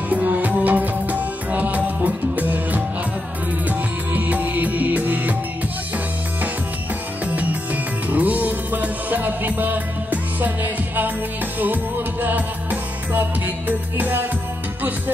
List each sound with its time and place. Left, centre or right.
0.1 s music: right
7.2 s music: right